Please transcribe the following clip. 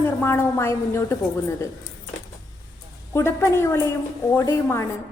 നിർമ്മാണവുമായി മുന്നോട്ടു പോകുന്നത്. കുടപ്പനയോലയും ഓടയുമാണ്